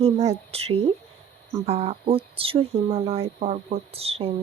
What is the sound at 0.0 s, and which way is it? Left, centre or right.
Speech, right.